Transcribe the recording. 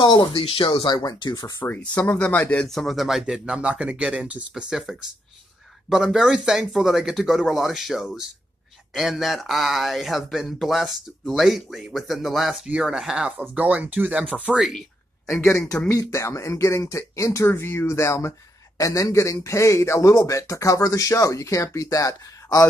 All of these shows I went to for free. Some of them I did, some of them I didn't. I'm not going to get into specifics. But I'm very thankful that I get to go to a lot of shows and that I have been blessed lately within the last year and a half of going to them for free and getting to meet them and getting to interview them and then getting paid a little bit to cover the show. You can't beat that.